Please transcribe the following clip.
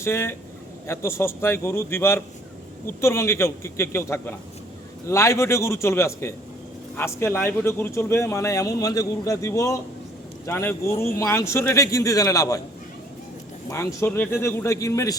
এত সস্তায় গরু দিবার উত্তরবঙ্গে কেউ কেউ থাকবে না। লাইভ ওয়েটে গরু চলবে আজকে। আজকে লাইভ ওয়েটে গরু চলবে, মানে এমন মানে গরুটা দিব জানে গরু মাংসর রেটে কিনতে জানে লাভ হয়। মাংসর রেটে যে গরুটা কিনবেন।